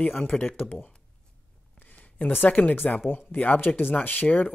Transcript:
Unpredictable. In the second example, the object is not shared.